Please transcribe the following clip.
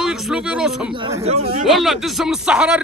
يغسلوا في روسهم، والله دزهم للصحراء.